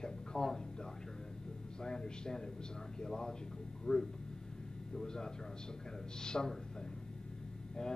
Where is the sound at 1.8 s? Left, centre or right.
Centre.